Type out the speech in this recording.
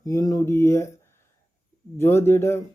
என்னுடைய ஜோதிட.